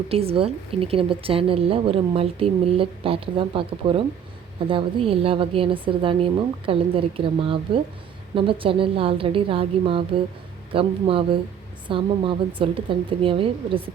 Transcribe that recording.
குட்டீஸ் வேர்ல்ட். இன்றைக்கி நம்ம சேனலில் ஒரு multi millet batter தான் பார்க்க போகிறோம். அதாவது எல்லா வகையான சிறுதானியமும் கலந்தரைக்கிற மாவு. நம்ம சேனலில் ஆல்ரெடி ராகி மாவு, கம்பு மாவு, சாம மாவுன்னு சொல்லிட்டு தனித்தனியாகவே ரெசிபி.